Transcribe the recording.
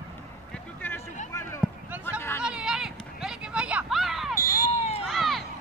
Que tú tienes un pueblo. ¡Dale, dale, dale, que vaya!